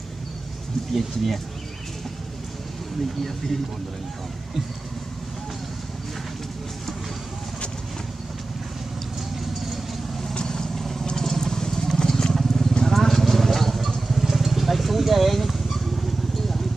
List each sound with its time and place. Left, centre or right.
0.9 s speech: centre
10.3 s vehicle: left
10.7 s vehicle: centre